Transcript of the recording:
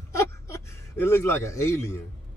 It looks like an alien.